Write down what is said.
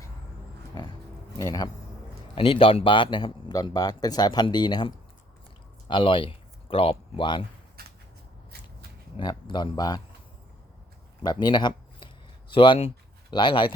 นี่นะครับ อันนี้ดอนบาร์นะครับดอนบาร์เป็นสายพันธุ์ดีนะครับ อร่อยกรอบหวาน นะครับดอนบาร์ แบบนี้นะครับ ส่วนหลายๆ